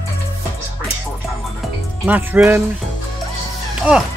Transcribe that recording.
Mushrooms. Oh,